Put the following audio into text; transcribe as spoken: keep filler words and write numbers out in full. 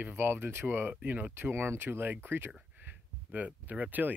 Evolved into a, you know, two-arm, two-leg creature, the, the reptilian.